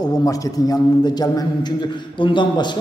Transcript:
Ovo marketin yanında gəlmək mümkündür. Bundan başqa.